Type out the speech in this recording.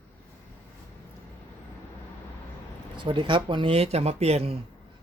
สวัสดีครับ วันนี้จะมาเปลี่ยน